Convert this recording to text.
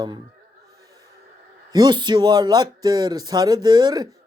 Yüz yuvarlaktır, sarıdır.